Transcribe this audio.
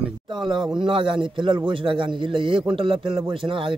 ఉన్నా కానీ పిల్లలు పోసినా కానీ ఇల్లు ఏ కుంటల్లో పిల్లలు పోసినా.